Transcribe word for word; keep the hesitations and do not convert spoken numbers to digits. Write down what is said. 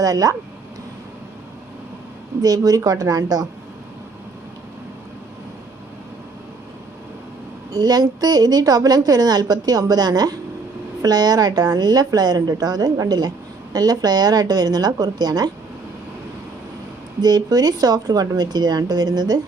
അതല്ല, ജയ്പൂരി കോട്ടൺ ആണ് കേട്ടോ. ലെങ്ത്ത് ഇത് ഈ ടോപ്പ് ലെങ്ത്ത് വരുന്നത് നാൽപ്പത്തി ഒമ്പതാണ്. ഫ്ലെയർ ആയിട്ട് നല്ല ഫ്ലെയർ ഉണ്ട് കേട്ടോ. അത് കണ്ടില്ലേ, നല്ല ഫ്ലെയർ ആയിട്ട് വരുന്നുള്ള കുർത്തിയാണ്. ജയ്പൂരി soft cotton material ആണ് കേട്ടോ വരുന്നത്.